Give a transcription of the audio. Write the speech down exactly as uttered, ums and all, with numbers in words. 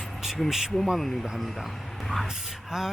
지금 십오만 원 정도 합니다. 아.